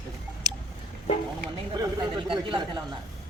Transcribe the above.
ಅವನು ಮೊನ್ನೆಯಿಂದ ಬರ್ತಾ ಇದ್ದಾನೆ, ಕರ್ದಿಲ್ಲ ಅಂತೆಲ್ಲ ಅವನ್ನ.